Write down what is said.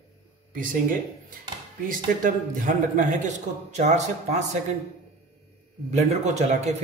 पीसेंगे। पीसते टाइम ध्यान रखना है कि इसको 4 से 5 सेकंड ब्लेंडर को चला के।